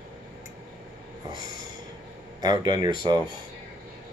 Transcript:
Ugh. Outdone yourself.